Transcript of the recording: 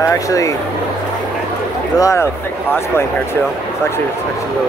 Actually, there's a lot of cosplay in here too. It's actually really